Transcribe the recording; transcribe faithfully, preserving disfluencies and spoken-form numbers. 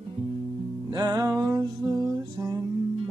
And I was losing.